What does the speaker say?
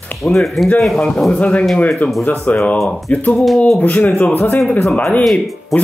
오늘 굉장히 반가운 선생님을 좀 모셨어요. 유튜브 보시는 좀 선생님들께서 많이